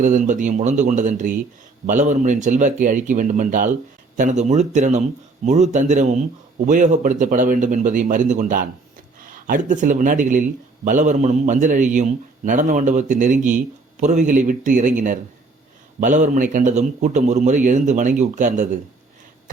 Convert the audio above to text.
என்பதையும் உணர்ந்து கொண்டதன்றி பலவர்மனின் செல்வாக்கை அழிக்க வேண்டுமென்றால் தனது முழு திறனும் முழு தந்திரமும் உபயோகப்படுத்தப்பட வேண்டும் என்பதையும் அறிந்து கொண்டான். அடுத்த சில வினாடிகளில் பலவர்மனும் மஞ்சள் அழகியும் நடன மண்டபத்தை நெருங்கி புறவிகளை விட்டு இறங்கினர். பலவர்மனை கண்டதும் கூட்டம் ஒருமுறை எழுந்து வணங்கி உட்கார்ந்தது.